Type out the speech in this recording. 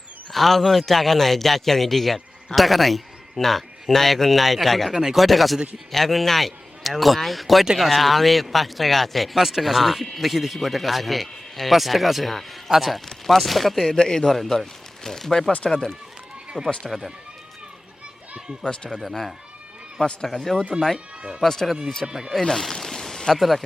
আমার টাকা নাই, যাচ্ছি আমি দিঘার। টাকা নাই? না না, এখন নাই টাকা। টাকা নাই। কয় টাকা আছে দেখি? এখন নাই, এখন নাই। কয় টাকা আছে? আমি 5 টাকা আছে। 5 টাকা আছে। হ্যাঁ। দেখি দেখি দেখি কয় টাকা আছে। আছে। হ্যাঁ। 5 টাকা আছে। হ্যাঁ। আচ্ছা, 5 টাকাতে এই ধরেন ধরেন ভাই, 5 টাকা দেন, ও 5 টাকা দেন, 5 টাকা দেন। হ্যাঁ, 5 টাকা যেহেতু নাই, 5 টাকাতে দিচ্ছি আপনাকে। এই নেন, হাতে রাখেন।